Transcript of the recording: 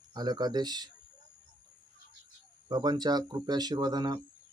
अलक आदेश. बाबांच्या कृपया आशीर्वादानं.